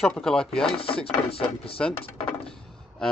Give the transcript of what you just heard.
Tropical IPA, 6.7%.